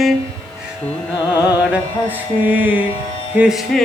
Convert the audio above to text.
সোনার হাসি হেসে।